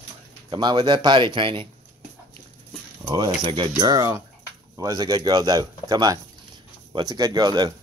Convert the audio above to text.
Come on with that potty training. Oh, that's a good girl. What does a good girl do? Come on. What's a good girl do?